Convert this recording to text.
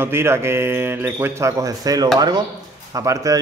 Tira, que le cuesta coger celo o algo. Aparte de